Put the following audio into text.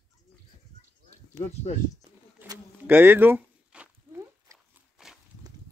Segura os peixes. Caído.